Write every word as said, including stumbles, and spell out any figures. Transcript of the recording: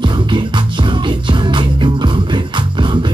Chunk it, chunk it, chunk it, and pump it, pump it.